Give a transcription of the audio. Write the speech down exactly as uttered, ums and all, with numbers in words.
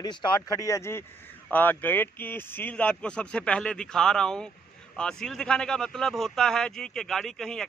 गाड़ी स्टार्ट खड़ी है जी। आ, गेट की सील आपको सबसे पहले दिखा रहा हूँ। आ, सील दिखाने का मतलब होता है जी कि गाड़ी कहीं।